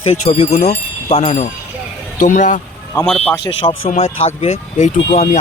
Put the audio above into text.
সেই ছবিগুলো বানানো। তোমরা আমার পাশে সব সময় থাকবে, এইটুকু আমি।